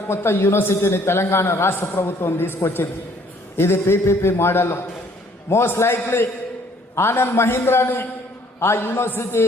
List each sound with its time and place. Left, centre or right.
0.1 s a man's voice: left
3.6 s a man's voice: left